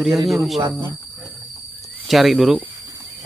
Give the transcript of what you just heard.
Duriannya, Masya Allah. Cari dulu.